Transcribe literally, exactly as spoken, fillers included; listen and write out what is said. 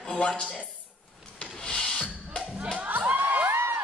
Watch this.